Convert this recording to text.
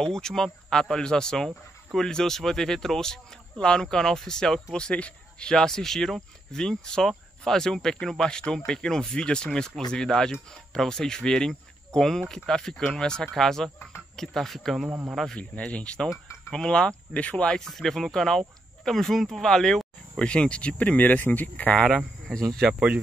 Última atualização que o Eliseu Silva TV trouxe lá no canal oficial que vocês já assistiram. Vim só fazer um pequeno bastidor, um pequeno vídeo, assim, uma exclusividade para vocês verem como que tá ficando essa casa, que tá ficando uma maravilha, né, gente? Então, vamos lá, deixa o like, se inscreva no canal. Tamo junto, valeu! Oi, gente, de primeira, assim, de cara, a gente já pode